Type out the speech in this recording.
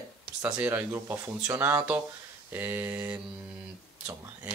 Stasera il gruppo ha funzionato, insomma è